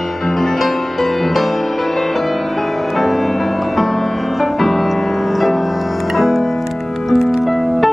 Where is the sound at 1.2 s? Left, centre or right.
Centre.